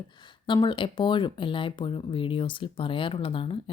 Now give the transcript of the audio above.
നമ്മൾ എപ്പോഴും എല്ലായ്പ്പോഴും വീഡിയോസിൽ പറയാറുള്ളതാണ്.